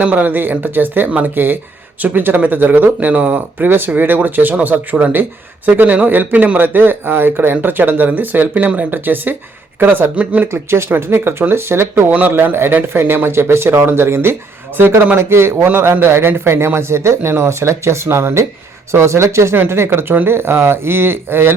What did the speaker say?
Number అనేది enter చేస్తే మనకి చూపించడం అయితే జరగదు. నేను ప్రీవియస్ వీడియో కూడా చేశాను, ఒకసారి చూడండి. సో ఇక్కడ నేను ఎల్పి నెంబర్ అయితే ఇక్కడ ఎంటర్ చేయడం జరిగింది. So LP number enter చేసి ఇక్కడ సబ్మిట్ మీద క్లిక్ చేసిన వెంటనే ఇక్కడ చూడండి, "Select owner land identify name" అని చెప్పేసి రావడం జరిగింది. సో ఇక్కడ మనకి owner and identify name అనేసి అయితే నేను సెలెక్ట్ చేస్తున్నానండి. సో సెలెక్ట్ చేసిన వెంటనే ఇక్కడ చూడండి, ఈ